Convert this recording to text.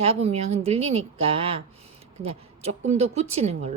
잡으면 흔들리니까 그냥 조금 더 굳히는 걸로.